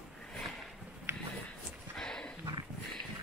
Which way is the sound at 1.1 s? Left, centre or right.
Right.